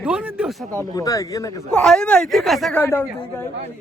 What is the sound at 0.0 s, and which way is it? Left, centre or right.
Speech, centre.